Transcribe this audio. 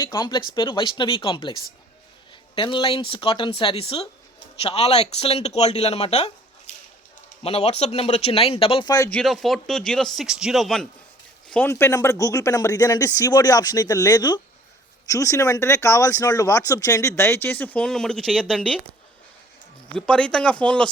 Complex పేరు Vaishnavi complex. 10 lines cotton saris, చాలా excellent క్వాలిటీలు అనమాట. మన వాట్సాప్ నెంబర్ వచ్చి 9550420601. PhonePe number, Google pay number ఇదేనండి. సిఓడి ఆప్షన్ అయితే లేదు. చూసిన వెంటనే కావాల్సిన వాళ్ళు వాట్సాప్ చేయండి. దయచేసి ఫోన్లు మటుకు చేయొద్దండి. విపరీతంగా ఫోన్లు.